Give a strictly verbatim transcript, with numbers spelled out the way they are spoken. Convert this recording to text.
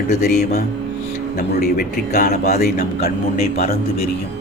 என்று தெரியுமா? நம்மளுடைய வெற்றிக்கான பாதை நம் கண்முன்னே பறந்து விரியும்.